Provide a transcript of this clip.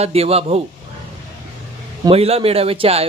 देवाभाऊ महिला मेळाव्याचे.